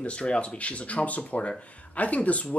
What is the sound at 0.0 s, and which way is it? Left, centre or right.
Speech, left.